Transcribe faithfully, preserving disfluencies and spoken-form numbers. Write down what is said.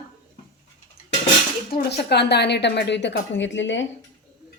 थोडंसं कांदा आणि टमॅटो इथं कापून घेतलेले आहे.